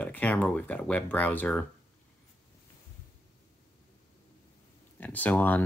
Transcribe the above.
Got a camera, we've got a web browser, and so on.